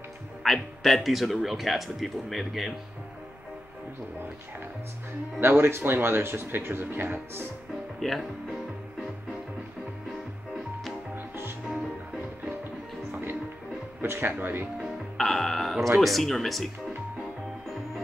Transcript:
I bet these are the real cats of the people who made the game. There's a lot of cats. That would explain why there's just pictures of cats. Yeah. Oh, shit, I did not mean to pick. Fuck it. Which cat do I be? Let's go with Senior Missy.